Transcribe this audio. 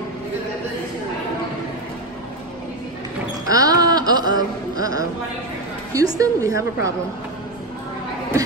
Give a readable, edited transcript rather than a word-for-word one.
Uh-oh, uh-oh. Houston, we have a problem.